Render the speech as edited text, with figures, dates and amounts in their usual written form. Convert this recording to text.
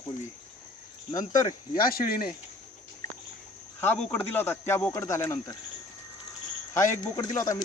पूर्वी. नंतर या शेळीने हा बोकड दिला होता. त्या बोकड झाल्यानंतर हा एक बोकड दिला होता.